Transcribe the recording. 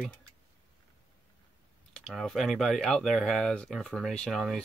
I don't know if anybody out there has information on these.